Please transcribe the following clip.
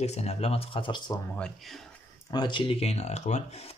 هنا بلا ما تبقى ترسموا هادي. وهادشي اللي كاين اخوان.